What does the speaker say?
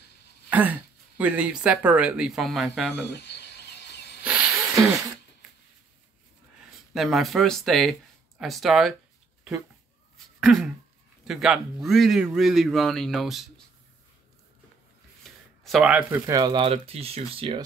We live separately from my family. Then my first day, I started to got really, really runny noses. So I prepare a lot of tissues here.